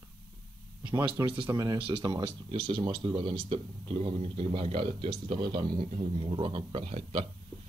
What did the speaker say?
Jos maistuu, niin sitten sitä menee, jos ei se maistu hyvältä, niin sitten tuli vähän, niin vähän käytetty ja sitten sitä voi jotain johonkin muuhun ruokaan kokeilla heittää.